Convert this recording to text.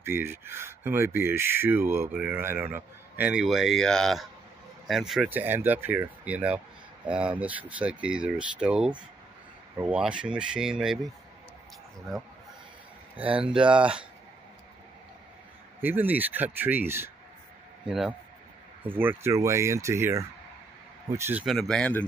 There might be a shoe over there. I don't know. Anyway, and for it to end up here, you know, this looks like either a stove or a washing machine, maybe, you know. And even these cut trees, you know, have worked their way into here, which has been abandoned.